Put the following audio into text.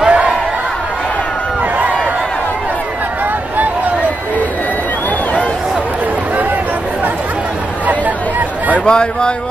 Ahí va, ahí va, ahí va.